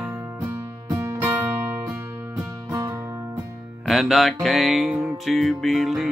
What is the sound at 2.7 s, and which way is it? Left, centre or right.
Music, right.